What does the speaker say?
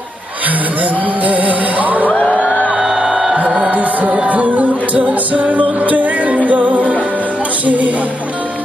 하는데 어디서부터 잘못된 건지.